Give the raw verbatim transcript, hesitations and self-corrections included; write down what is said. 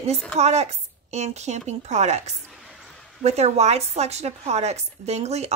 Fitness products and camping products. With their wide selection of products, VINGLI